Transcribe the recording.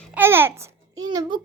Evet. Şimdi bu